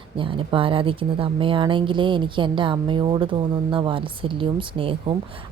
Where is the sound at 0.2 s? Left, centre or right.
Right.